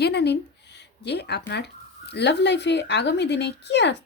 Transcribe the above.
জেনে নিন যে আপনার লাভ লাইফে আগামী দিনে কী।